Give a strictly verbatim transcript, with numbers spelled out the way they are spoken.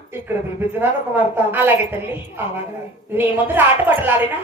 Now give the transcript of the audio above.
ఇక్కడ పిలిపించినాను కుమార్తె. అలాగే తల్లి. అలాగే. నీ ముందర ఆట పాటలాడినా.